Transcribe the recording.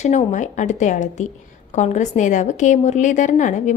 വിമർശനവുമായി അടുത്തയാളെത്തി. കോൺഗ്രസ് നേതാവ് കെ മുരളീധരനാണ്.